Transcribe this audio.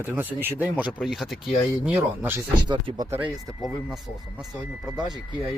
На сьогоднішній день може проїхати Kia e-Niro на 64-й батареї з тепловим насосом. У нас сьогодні в продажі Kia.